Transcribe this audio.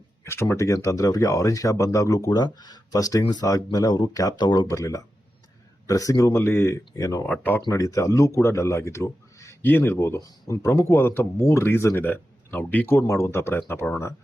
ಎಷ್ಟು ಮಟ್ಟಿಗೆ ಅಂತಂದರೆ, ಅವರಿಗೆ ಆರೆಂಜ್ ಕ್ಯಾಪ್ ಬಂದಾಗಲೂ ಕೂಡ ಫಸ್ಟ್ ಇನ್ನಿಂಗ್ಸ್ ಆದಮೇಲೆ ಅವರು ಕ್ಯಾಪ್ ತಗೊಳಕ್ಕೆ ಬರಲಿಲ್ಲ. ಡ್ರೆಸ್ಸಿಂಗ್ ರೂಮಲ್ಲಿ ಏನು ಆ ಟಾಕ್ ನಡೆಯುತ್ತೆ, ಅಲ್ಲೂ ಕೂಡ ಡಲ್ ಆಗಿದ್ರು. ಏನಿರ್ಬೋದು? ಒಂದು ಪ್ರಮುಖವಾದಂಥ ಮೂರು ರೀಸನ್ ಇದೆ. ನಾವು ಡಿಕೋಡ್ ಮಾಡುವಂಥ ಪ್ರಯತ್ನ ಪಡೋಣ.